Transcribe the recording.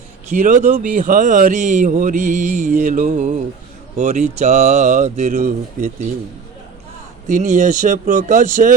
ক্ষীরোদ বিহারী হরি এলো হরিচাঁদ রূপেতে। তিনি এসে প্রকাশে।